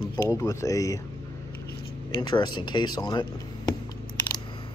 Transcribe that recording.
Bold with a interesting case on it.